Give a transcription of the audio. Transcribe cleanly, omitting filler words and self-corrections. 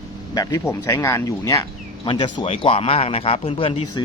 แบบที่ผมใช้งานอยู่เนี่ย มันจะสวยกว่ามากนะครับ เพื่อนๆที่ซื้อ